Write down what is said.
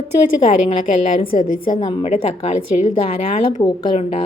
കൊച്ചു കൊച്ചു കാര്യങ്ങളൊക്കെ എല്ലാവരും ശ്രദ്ധിച്ചാൽ നമ്മുടെ തക്കാളി ചെടിയിൽ ധാരാളം പൂക്കളുണ്ടാകും.